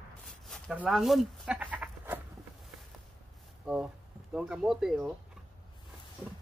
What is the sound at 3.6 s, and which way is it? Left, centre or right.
Speech, centre.